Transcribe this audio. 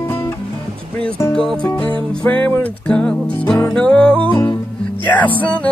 She brings me coffee and my favorite cup. Just wanna know, yes I know.